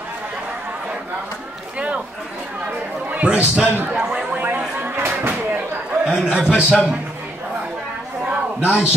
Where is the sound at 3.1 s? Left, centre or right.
Right.